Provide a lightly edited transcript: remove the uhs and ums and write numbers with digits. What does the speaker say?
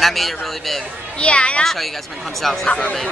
I made it really big. Yeah. I'll show you guys when it comes out. It's like really big.